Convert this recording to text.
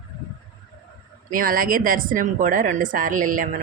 మేము అలాగే దర్శనం కూడా 2 సార్లు వెళ్ళాము.